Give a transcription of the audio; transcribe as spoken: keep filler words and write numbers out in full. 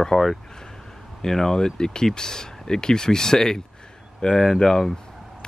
Hard. You know, it, it keeps it keeps me sane. And um,